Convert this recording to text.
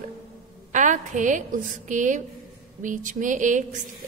आँख है उसके बीच में एक।